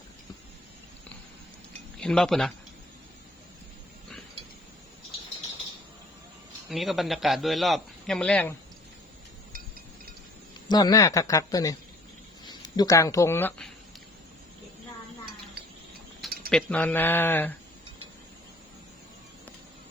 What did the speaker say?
เห็นบ่พุ่นนะ นี่ก็บรรยากาศโดยรอบยามมื้อแลง นอนนาคักๆ ตัวนี้ อยู่กลางท่งเนาะ เป็ดนอนนา